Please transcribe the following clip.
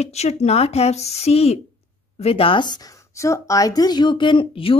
It should not have C with us. So either you can use